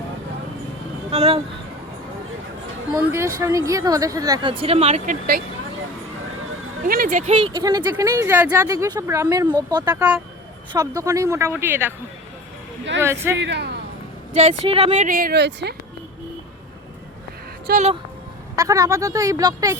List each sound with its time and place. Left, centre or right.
1.1 s speech: right
2.9 s speech: centre; by 5.4 s right
6.8 s speech: right; by 11.9 s centre
13.0 s speech: centre
13.4 s a sound: right
14.3 s speech: right
17.7 s speech: right
18.5 s speech: centre